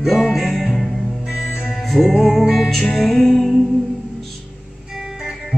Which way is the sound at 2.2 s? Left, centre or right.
Centre.